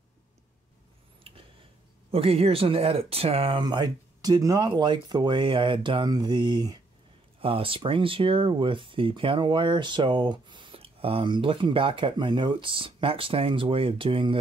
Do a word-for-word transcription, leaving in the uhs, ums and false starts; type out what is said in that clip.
Okay, here's an edit. Um, I did not like the way I had done the uh, springs here with the piano wire, so um, looking back at my notes, Max Stang's way of doing this.